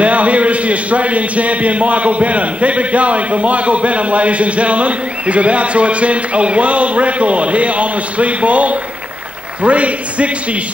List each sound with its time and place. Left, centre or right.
0.0 s a man's voice: right